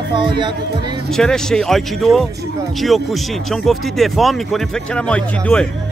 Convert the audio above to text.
فعالیت می‌کنیم. چه رشته؟ آیکیدو؟ کیوکوشین. چون گفتی دفاع می‌کنیم فکر کردم آیکیدوه.